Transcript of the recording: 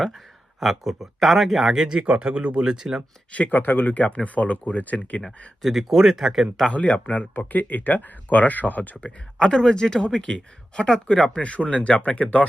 করব। তার আগে আগে যে কথাগুলো বলেছিলাম, সে কথাগুলোকে আপনি ফলো করেছেন কিনা, যদি করে থাকেন তাহলে আপনার পক্ষে এটা করা সহজ হবে। আদারওয়াইজ যেটা হবে কি, হঠাৎ করে আপনি শুনলেন যে আপনাকে 10